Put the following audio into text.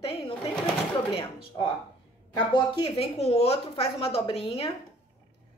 Não tem grandes problemas, ó. Acabou aqui, vem com o outro, faz uma dobrinha.